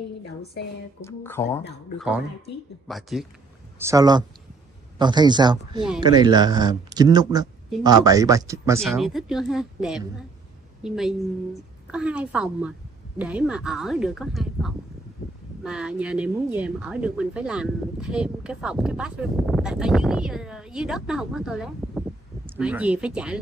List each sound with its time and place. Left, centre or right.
1.0 s a woman's voice: centre